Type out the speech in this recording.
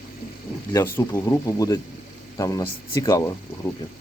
Для вступу в групу буде там у нас цікаво в групі.